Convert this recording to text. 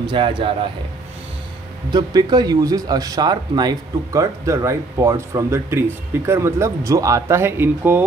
समझाया जा रहा है। The picker uses a sharp knife to cut the ripe pods from the trees. Picker मतलब जो आता है इनको।